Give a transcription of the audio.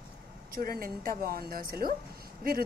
చూడండి ఎంత బాగుందో అసలు. ఇవి.